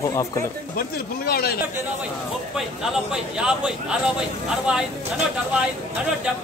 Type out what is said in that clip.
Half colour. 20, 30, 40, 50, 60, 65, 165, 170.